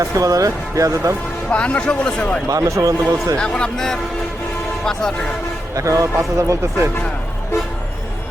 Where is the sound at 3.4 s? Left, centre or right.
Centre.